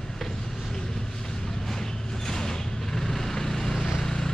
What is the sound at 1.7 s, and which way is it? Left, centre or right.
Vehicle, centre.